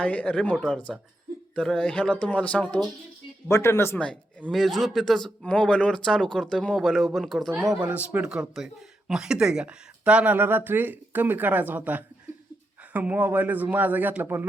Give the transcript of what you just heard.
आहे रिमोटवरचा. तर ह्याला तुम्हाला सांगतो, बटनच नाही. मी झोपेतच मोबाईलवर चालू करतोय, मोबाईलवर बंद करतोय, मोबाईलवर स्पीड करतोय, माहीत आहे का? तानाला रात्री कमी करायचा होता, मोबाईलच माझा घेतला पण.